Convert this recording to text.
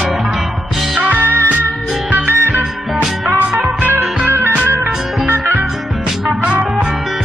(no speech)